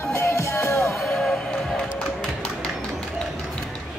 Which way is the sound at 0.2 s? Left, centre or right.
Left.